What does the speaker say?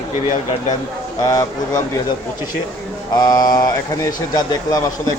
Career guideline programme 2025-এ এখানে এসে যা দেখলাম, আসলে।